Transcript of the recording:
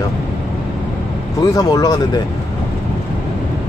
구경 삼아 올라갔는데.